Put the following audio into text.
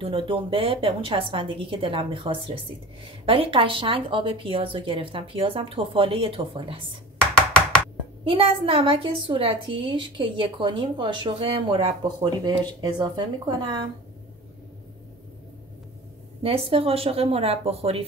و دنبه به اون چسبندگی که دلم می‌خواست رسید، ولی قشنگ آب پیاز رو گرفتم. پیازم تفاله تفاله است. این از نمک صورتیش که 1.5 قاشق مرباخوری بهش اضافه می‌کنم. نصف قاشق مرباخوری.